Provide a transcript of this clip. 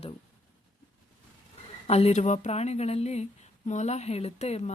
ಅಲ್ಲಿರುವ ಪ್ರಾಣಿಗಳಲ್ಲಿ ಮೊಲ ಹೇಳುತ್ತೆ.